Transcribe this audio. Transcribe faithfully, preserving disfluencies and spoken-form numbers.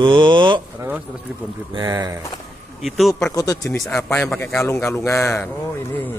Terus terus pripun pripun. Nah, itu perkutut jenis apa yang pakai kalung-kalungan? Oh, ini.